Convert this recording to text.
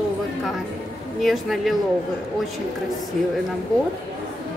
Лиловый камень, нежно-лиловый, очень красивый набор.